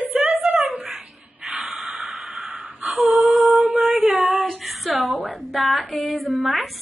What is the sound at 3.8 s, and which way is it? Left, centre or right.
Female singing, centre.